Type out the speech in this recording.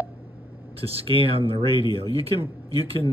to scan the radio. You can